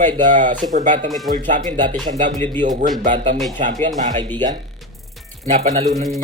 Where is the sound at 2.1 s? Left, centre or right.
Right.